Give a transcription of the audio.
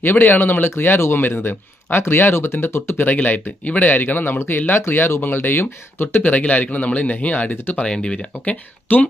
എവിടെയാണോ നമ്മൾ ക്രിയാരൂപം വരുന്നത് ആ ക്രിയാരൂപത്തിന്റെ തൊട്ട് പിറകിലായിട്ട് ഇവിടെ ആയിരിക്കണം നമ്മൾക്ക് എല്ലാ ക്രിയാരൂപങ്ങളുടെയും തൊട്ട് പിറകിലായിരിക്കണം നമ്മൾ നഹി ആഡ് ചെയ്തിട്ട് പറയേണ്ടി വരിക. ഓക്കെ, തും.